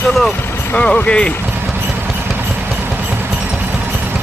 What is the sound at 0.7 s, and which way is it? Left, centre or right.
Speech, centre.